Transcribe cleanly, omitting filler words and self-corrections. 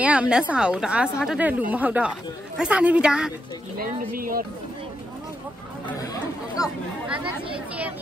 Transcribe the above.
ကမနက်စာကိုတအားစားတတ်တဲ့လူမဟုတ်တော့ဗိုက်ဆာနေပြီတာ။